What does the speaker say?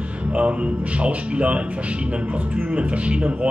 Schauspieler in verschiedenen Kostümen, in verschiedenen Rollen.